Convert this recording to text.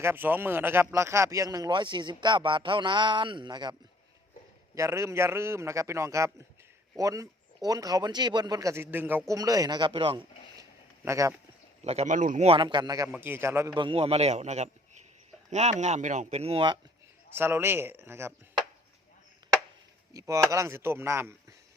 ครับ2 มื้อนะครับ ราคาเพียง 149 บาทเท่านั้นนะครับ อย่าลืมอย่าลืมนะครับ พี่น้องครับ โอนเข้าบัญชีเพิ่นเพิ่นก็สิดึงเข้ากลุ่มเลยนะครับ พี่น้องนะครับ แล้วก็มาลุ้นงัวนำกันนะครับเมื่อกี้อาจารย์ร้อยไปเบิ่งงัวมาแล้วนะครับ งามงามพี่น้องเป็นงัวซาโลเล่นะครับ อีพอกำลังสิต้มน้ำ